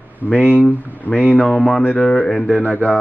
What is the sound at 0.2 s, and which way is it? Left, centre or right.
Speech, left.